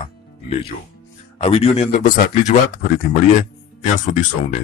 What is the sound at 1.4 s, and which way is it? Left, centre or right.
Speech, centre.